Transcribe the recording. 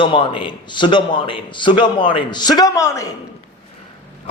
சுகமானேன், சுகமானேன், சுகமானேன், சுகமானேன்.